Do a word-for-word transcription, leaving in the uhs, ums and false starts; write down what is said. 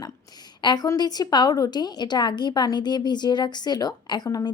এখন দিচ্ছি পাউরুটি, এটা আগেই পানি দিয়ে ভিজিয়ে রাখছিল, এখন আমি।